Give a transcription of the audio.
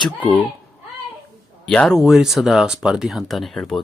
ನಿಜಕ್ಕೂ ಯಾರು ಊಹಿಸದ ಸ್ಪರ್ಧಿ ಅಂತಾನೆ ಹೇಳ್ಬೋದು.